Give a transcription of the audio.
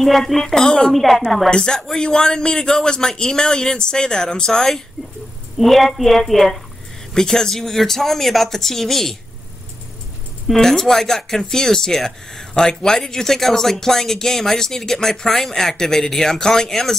Email, please confirm me that number. Is that where you wanted me to go, was my email? You didn't say that. I'm sorry? Yes. Because you were telling me about the TV. That's why I got confused here. Like, why did you think I was, like, playing a game? I just need to get my Prime activated here. I'm calling Amazon.